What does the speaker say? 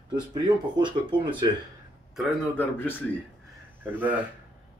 То есть прием похож, как помните, тройной удар Брюс Ли, когда